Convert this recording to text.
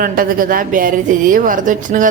ఉంటది కదా బ్యారేజ్, అది వరద వచ్చిన.